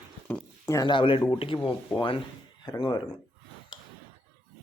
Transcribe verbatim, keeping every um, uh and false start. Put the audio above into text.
ഞാൻ രാവിലെ ഡ്യൂട്ടിക്ക് പോ പോകാൻ ഇറങ്ങുമായിരുന്നു.